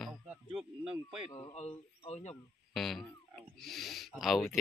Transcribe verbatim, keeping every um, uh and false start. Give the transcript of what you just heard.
ជួបនឹងពេទ្យ អើអើខ្ញុំ Ừ. Âu.